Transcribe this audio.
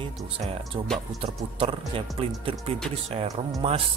Tuh saya coba puter-puter, saya pelintir-pelintir, saya remas.